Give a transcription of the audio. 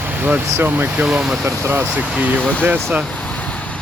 27 кілометр траси Київ-Одеса.